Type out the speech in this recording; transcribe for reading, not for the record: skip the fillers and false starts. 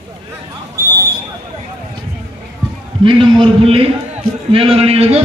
மீண்டும் ஒரு புள்ளி வேலூர் அணிகளுக்கு.